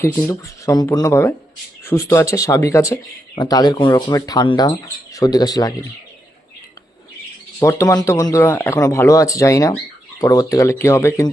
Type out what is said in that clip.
কিন্তু সম্পূর্ণভাবে সুস্থ আছে, স্বাভাবিক আছে, তাদের কোনো রকমের ঠান্ডা সর্দি কাশি লাগেনি। বর্তমান তো বন্ধুরা এখনও ভালো আছে, জানি না পরবর্তীকালে কী হবে। কিন্তু।